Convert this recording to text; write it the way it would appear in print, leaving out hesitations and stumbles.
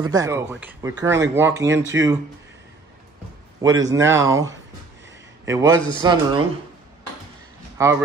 The back real quick. We're currently walking into what is now, it was a sunroom. However,